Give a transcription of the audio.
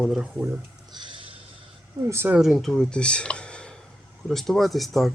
Рахує. Ну і все, орієнтуєтесь. Користуватись так.